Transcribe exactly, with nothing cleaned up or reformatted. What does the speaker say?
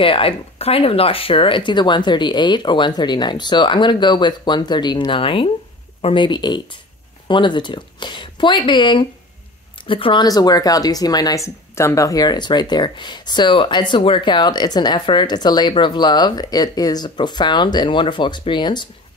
Okay, I'm kind of not sure. It's either one thirty-eight or one thirty-nine. So I'm gonna go with one thirty-nine or maybe eight. One of the two. Point being, the Quran is a workout. Do you see my nice dumbbell here? It's right there. So it's a workout. It's an effort. It's a labor of love. It is a profound and wonderful experience.